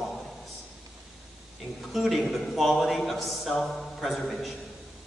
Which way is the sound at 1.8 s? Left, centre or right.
Centre.